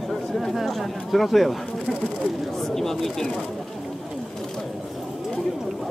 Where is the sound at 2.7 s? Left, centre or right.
Centre.